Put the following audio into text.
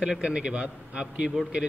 Select करने के बाद आप कीबोर्ड के लिए।